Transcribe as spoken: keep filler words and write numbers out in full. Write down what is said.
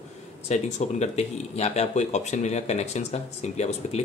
Settings open करते ही यहाँ पे आपको एक ऑप्शन मिलेगा कनेक्शंस का, सिंपली आप उस पर क्लिक।